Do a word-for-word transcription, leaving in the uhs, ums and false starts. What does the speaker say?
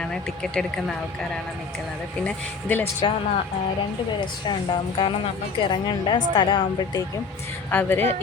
Ticket എടുക്കുന്ന ആൾക്കാരാണ് നിൽക്കുന്നത്. പിന്നെ ഇതിൽ എക്സ്ട്രാ രണ്ട് പേര് എക്സ്ട്രാ ഉണ്ടാകും. കാരണം നമുക്ക് ഇറങ്ങേണ്ട സ്ഥലമാകുമ്പോഴത്തേക്കും അവർ.